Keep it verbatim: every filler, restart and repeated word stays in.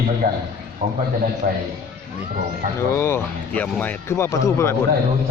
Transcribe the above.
เหมือนกัน ผมก็จะได้ไป โรงพัก โอ้เตรียมไม้คือว่าปลาทูไปไว้พุ่น ได้รู้